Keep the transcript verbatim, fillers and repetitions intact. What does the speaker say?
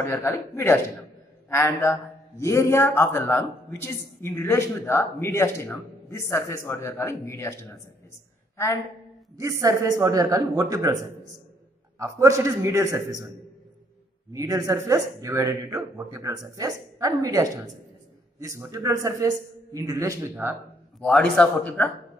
We are calling mediastinum. And the area of the lung which is in relation with the mediastinum, this surface what we are calling mediastinal surface. And this surface what we are calling vertebral surface. Of course, it is medial surface only. Medial surface divided into vertebral surface and mediastinal surface. This vertebral surface in relation with the bodies of vertebra.